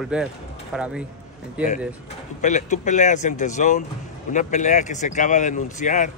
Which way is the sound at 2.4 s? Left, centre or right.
Centre.